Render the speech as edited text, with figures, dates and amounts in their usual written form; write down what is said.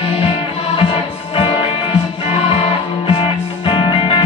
(no speech)